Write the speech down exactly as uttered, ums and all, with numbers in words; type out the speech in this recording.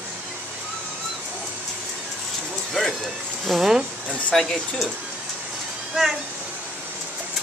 She was very good. Mm-hmm. And Sage too. Bye.